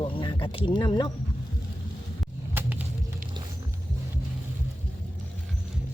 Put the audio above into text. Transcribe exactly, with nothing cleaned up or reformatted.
วงหนากระถินนำเนาะ